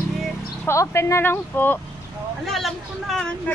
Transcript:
Pa-open na lang po. Ala, alam ko na.